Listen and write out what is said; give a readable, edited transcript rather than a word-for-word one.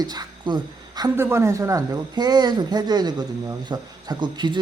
자꾸 한두 번 해서는 안 되고 계속 해줘야 되거든요. 그래서 자꾸 기주.